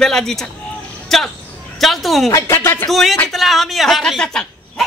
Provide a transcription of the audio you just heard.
बेला जी चल चल चल, तू ही जीतला हम ही हारली। चल।